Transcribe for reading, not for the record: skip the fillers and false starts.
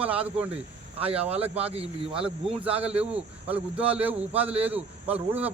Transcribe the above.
ఆదుకోండి. వాళ్ళకి మాకు వాళ్ళకి భూములు జాగా లేవు, వాళ్ళకి ఉద్యోగాలు లేవు, ఉపాధి లేదు, వాళ్ళు రోడ్డు మీద.